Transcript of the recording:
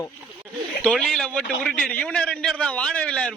தொழில போட்டு உருட்டி இவனே ரெண்டு பேர் தான் வானவிலார்.